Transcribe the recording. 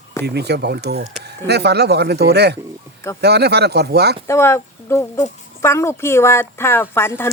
ที่มีเขียวบอกเป็นตัวในฝันเราบอกกันเป็นตัวเด้ แต่ว่าในฝันน่ะกอดผัว แต่ว่าดูฟังลูกพี่ว่าถ้าฝันทะ